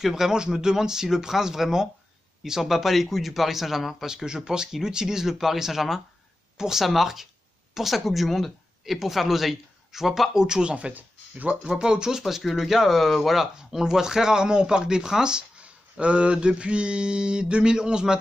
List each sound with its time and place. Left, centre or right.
0.0 s speech: centre
4.1 s speech: centre
6.5 s speech: centre
6.8 s speech: centre
10.3 s a sound: centre
10.9 s speech: right
11.6 s speech: centre
12.2 s speech: centre
15.6 s a sound: right